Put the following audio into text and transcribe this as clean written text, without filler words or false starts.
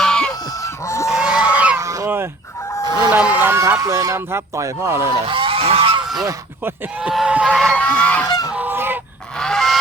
โอ้ย นี่นำทัพเลยนำทัพต่อยพ่อเลยเหรอ โอ้ยโอ้ย